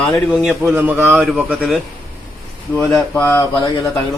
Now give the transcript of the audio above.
4 അടി പൊങ്ങിയപ്പോൾ നമുക്ക് ആ ഒരു പൊക്കത്തിൽ ഇതുപോലെ പലകയിലെ തകിട്.